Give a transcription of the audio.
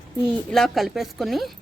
ఇలా కలిపేసుకొని.